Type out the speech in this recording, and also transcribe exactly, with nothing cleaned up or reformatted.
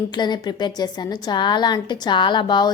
ఇంట్లోనే ప్రిపేర్ చేశాను. చాలా అంటే చాలా బాగా.